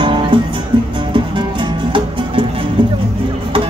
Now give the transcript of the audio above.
(no speech)